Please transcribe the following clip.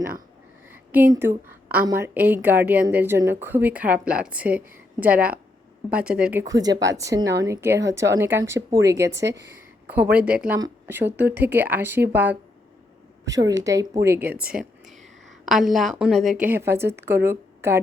না। কিন্তু আমার এই গার্ডিয়ানদের জন্য খুবই খারাপ লাগছে, যারা বাচ্চাদেরকে খুঁজে পাচ্ছেন না। অনেকের হচ্ছে অনেকাংশে পুড়ে গেছে। খবরে দেখলাম 70 থেকে 80 ভাগ শরীরটাই পুড়ে গেছে। আল্লাহ ওনাদেরকে হেফাজত করুক।